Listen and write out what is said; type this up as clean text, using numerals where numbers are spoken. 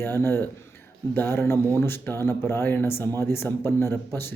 ಧ್ಯಾನ ಧಾರಣ ಮೌನಾನುಷ್ಠಾನ ಪರಾಯಣ ಸಮಾಧಿ ಸಂಪನ್ನರಪ್ಪ.